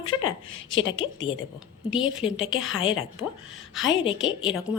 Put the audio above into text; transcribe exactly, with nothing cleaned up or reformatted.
অংশটা সেটাকে দিয়ে দেব। দিয়ে ফ্লেমটাকে হাইয়ে রাখবো। হাইয়ে রেখে এরকম।